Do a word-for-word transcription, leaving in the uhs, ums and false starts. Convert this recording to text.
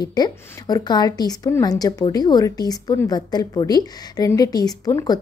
ஒரு கால் டீஸ்பூன் மஞ்சள் பொடி, ஒரு டீஸ்பூன் வத்தல் பொடி, ரெண்டு டீஸ்பூன் கொ.